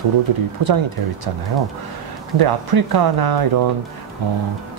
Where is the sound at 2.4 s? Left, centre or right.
Right.